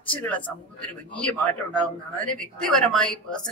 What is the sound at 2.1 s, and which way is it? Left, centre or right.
Speech, centre.